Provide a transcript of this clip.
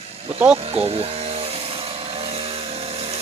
Betoko buah.